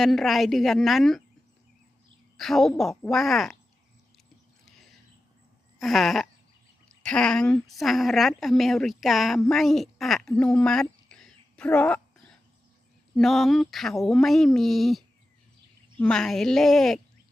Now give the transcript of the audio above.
นรายเดือนนั้น เขาบอกว่า ทางสหรัฐอเมริกาไม่อนุมัติ เพราะ น้องเขาไม่มี หมายเลข